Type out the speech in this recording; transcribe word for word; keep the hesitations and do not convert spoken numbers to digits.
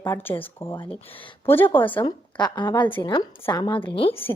ఏర్పాటు చేసుకోవాలి. పూజ కోసం కావాల్సిన సామాగ్రిని.